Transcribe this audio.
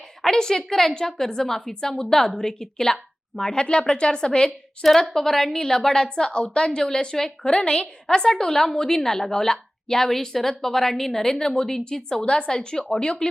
आणि शेतकऱ्यांच्या कर्जमाफीचा मुद्दा अधोरेखित केला. माढ्यातल्या प्रचार सभेत शरद पवारांनी लबाडाचं अवतान जेवल्याशिवाय खरं नाही असा टोला मोदींना लगावला. यावेळी शरद पवारांनी नरेंद्र मोदींची 14 सालची ऑडिओ क्लिप.